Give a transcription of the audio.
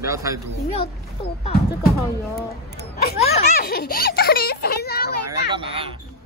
不要太多。你没有做到。这个好油。到底谁说味道？干嘛？